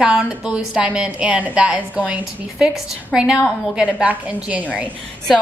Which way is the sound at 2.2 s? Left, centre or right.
Centre.